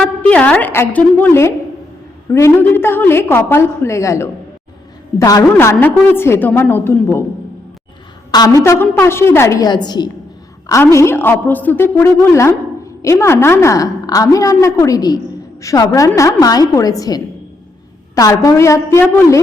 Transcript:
আত্মীয়ার একজন বললেন, রেণুদির তাহলে কপাল খুলে গেল, দারুণ রান্না করেছে তোমার নতুন বউ। আমি তখন পাশেই দাঁড়িয়ে আছি। আমি অপ্রস্তুতে পড়ে বললাম, এমা না না, আমি রান্না করিনি, সব রান্না মাই করেছেন। তারপর ওই আত্মীয়া বললেন,